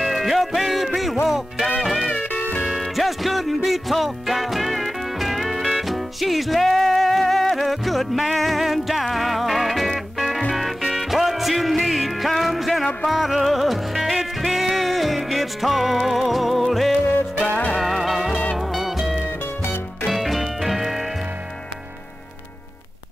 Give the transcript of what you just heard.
Your baby walked out, just couldn't be talked out. She's let a good man down. What you need comes in a bottle. It's big, it's tall, it's brown.